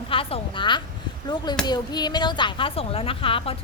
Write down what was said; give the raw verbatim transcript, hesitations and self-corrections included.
ค่าส่งนะ ลูกรีวิวพี่ไม่ต้องจ่ายค่าส่งแล้วนะคะเพราะ